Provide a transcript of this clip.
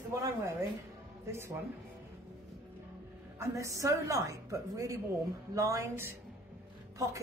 The one I'm wearing, this one, and they're so light but really warm, lined pocket.